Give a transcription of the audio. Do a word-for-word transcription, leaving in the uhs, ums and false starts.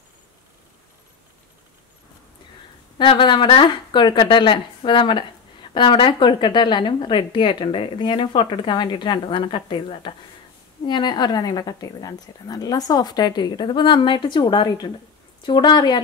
അപ്പോൾ നമ്മുടെ കൊഴുക്കട്ട എല്ലാം അപ്പോൾ നമ്മുടെ അപ്പോൾ നമ്മുടെ കൊഴുക്കട്ട എല്ലാനും റെഡി ആയിട്ടുണ്ട്. ഇത് ഞാൻ ഫോട്ടോ എടുക്കാൻ വേണ്ടിയിട്ട് രണ്ട് മൂന്നെണ്ണം കട്ട് ചെയ്തതാട്ടോ. ഞാൻ ഒരെണ്ണം നിങ്ങളെ കട്ട് ചെയ്ത് കാണിച്ചു തരാം. നല്ല സോഫ്റ്റ് ആയിട്ടിരിക്കട്ടെ. ഇതിപ്പോൾ നന്നായിട്ട് ചൂടാറിയിട്ടുണ്ട്. ചൂടാറിയാൽ.